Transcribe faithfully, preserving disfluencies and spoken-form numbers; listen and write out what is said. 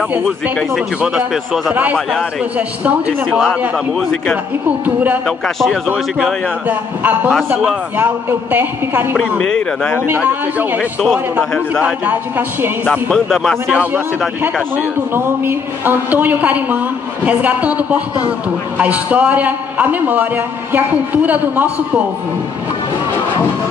Música, incentivando as pessoas a trabalharem esse lado da música. E cultura. Então Caxias hoje ganha a, a sua Euterpe Carimã, primeira, na realidade, ou seja, o retorno, na realidade, da banda marcial na cidade de Caxias. O nome Antônio Carimã, resgatando, portanto, a história, a memória e a cultura do nosso povo.